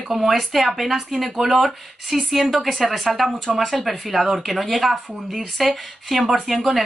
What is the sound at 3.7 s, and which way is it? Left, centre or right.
A woman's voice, centre.